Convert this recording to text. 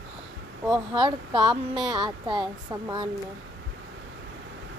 वो हर काम में आता है सामान में।